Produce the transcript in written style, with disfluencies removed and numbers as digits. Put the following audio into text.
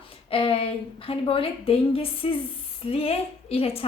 Hani böyle dengesizliğe ileten.